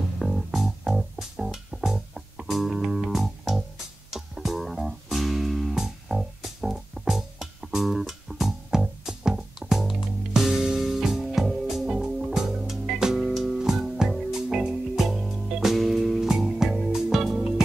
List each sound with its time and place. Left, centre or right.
0.2 s music: centre